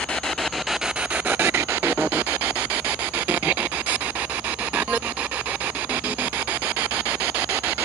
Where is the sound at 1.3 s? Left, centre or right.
Right.